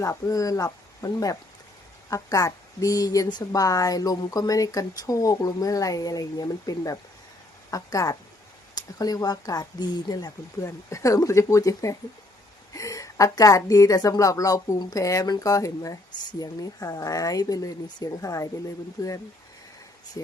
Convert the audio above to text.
หลับเออหลับมันแบบ อากาศดีเย็นสบาย ลมก็ไม่ได้กรรโชกลมไม่อะไรอะไรอย่างเงี้ยมันเป็นแบบ อากาศ เขาเรียกว่าอากาศดีเนี่ยแหละเพื่อนๆ มันจะพูดยังไง อากาศดีแต่สำหรับเราภูมิแพ้มันก็เห็นไหมเสียงนี้หายไปเลยนี่เสียงหายไปเลยเพื่อนๆ เสียง